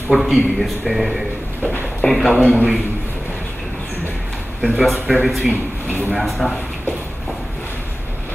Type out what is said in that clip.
Sportivi, este lupta omului pentru a supraviețui în lumea asta.